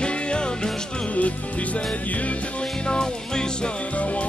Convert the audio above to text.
He understood. He said, you can lean on me, son, I won't.